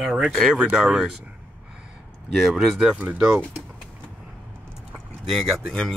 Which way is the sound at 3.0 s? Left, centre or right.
Right.